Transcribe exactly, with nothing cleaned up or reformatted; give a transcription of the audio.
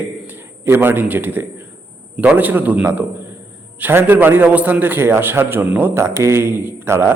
এবারডিন জেটিতে। দলে ছিল দুধনাথ। সাহেবদের বাড়ির অবস্থান দেখে আসার জন্য তাকেই তারা।